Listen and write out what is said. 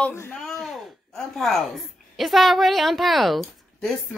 No, unpause. It's already unpaused. This.